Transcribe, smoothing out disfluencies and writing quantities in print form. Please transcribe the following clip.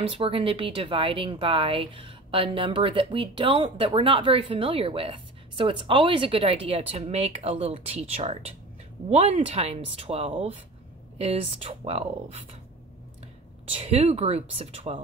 We're going to be dividing by a number that we're not very familiar with. So it's always a good idea to make a little T-chart. 1 times 12 is 12. Two groups of 12.